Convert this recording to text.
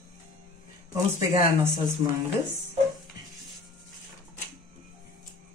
Vamos pegar as nossas mangas.